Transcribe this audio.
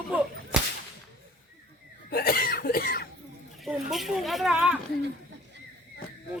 பும் பும்.